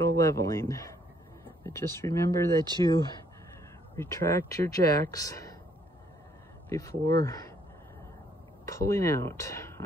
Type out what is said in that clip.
Leveling. But just remember that you retract your jacks before pulling out.